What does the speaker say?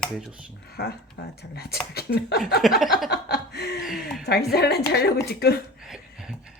해줬습니다. 하하, 잘난 척이나. 자기 잘난 척 하려고 지금.